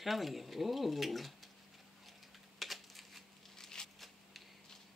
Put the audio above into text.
Telling you. Ooh.